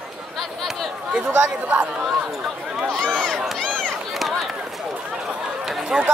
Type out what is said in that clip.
给猪肝，给猪肝。猪肝。